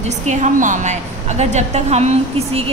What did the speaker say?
जिसके हम मामा हैं। अगर जब तक हम किसी के।